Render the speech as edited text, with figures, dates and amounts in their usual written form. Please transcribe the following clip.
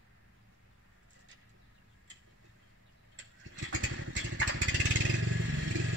(no speech)